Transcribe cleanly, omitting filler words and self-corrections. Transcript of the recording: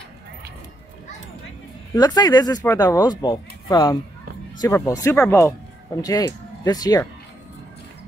Looks like this is for the Rose Bowl from Super Bowl. Super Bowl from today, this year.